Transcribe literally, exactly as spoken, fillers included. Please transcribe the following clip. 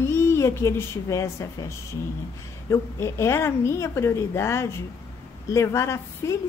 Queria que eles tivessem a festinha. Eu, era a minha prioridade levar a felicidade.